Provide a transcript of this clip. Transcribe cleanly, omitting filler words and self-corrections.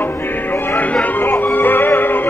Vino dell'età.